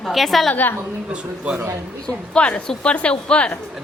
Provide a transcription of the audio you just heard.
कैसा लगा? Super. Super, super से ऊपर.